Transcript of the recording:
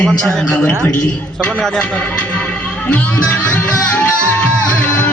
त्यांच्या अंगावर पडली. सबन गाणे.